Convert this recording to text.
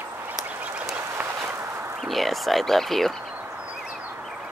Yes, I love you.